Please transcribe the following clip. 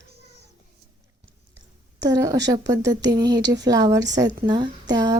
तर अशा पद्धतीने हे जे फ्लावर्स आहेत ना, त्या.